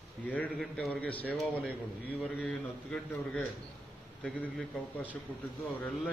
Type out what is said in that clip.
2 ಗಂಟೆವರೆಗೆ ಸೇವಾ ವಲಯಗಳು, ಈವರೆಗೆ ಏನು 10 ಗಂಟೆವರೆಗೆ ತೆಗೆದಿರ್ಲಿಕ್ಕೆ ಅವಕಾಶ ಕೊಟ್ಟಿದ್ದು ಅವರೆಲ್ಲ.